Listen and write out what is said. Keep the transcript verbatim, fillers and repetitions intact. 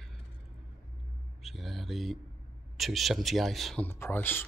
See there, the two seventy-eight on the price.